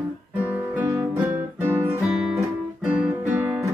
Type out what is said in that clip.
(no speech)